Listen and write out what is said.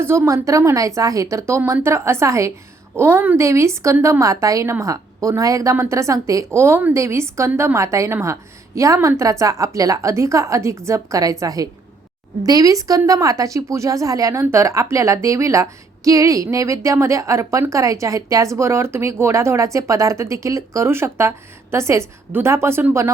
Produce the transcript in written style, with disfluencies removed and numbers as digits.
जो मंत्र म्हणायचा आहे तर तो मंत्र असा आहे, ओम देवी स्कंद माताये नमः. पुन्हा एकदा मंत्र सांगते, ओम देवी स्कंद माताये नमः. या मंत्राचा आपल्याला अधिकाधिक जप करायचा आहे. देवी स्कंद माताची पूजा झाल्यानंतर आपल्याला देवीला केळी नैवेद्यामध्ये अर्पण करायचे आहेत. त्याचबरोबर तुम्ही गोडाधोडाचे पदार्थ देखील करू शकता. तसेच दुधापासून.